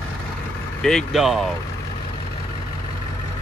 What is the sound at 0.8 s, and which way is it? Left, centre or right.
Speech, centre.